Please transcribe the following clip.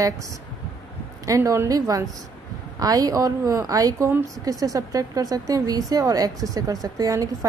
X and only once. I और आई को हम किससे सब्ट्रैक्ट कर सकते हैं, वी से और एक्स से कर सकते हैं, यानी कि।